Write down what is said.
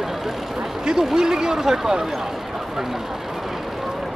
걔도 512 기어로 살 거 아니야.